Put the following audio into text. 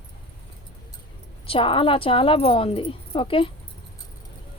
చాలా చాలా బాగుంది. ఓకే.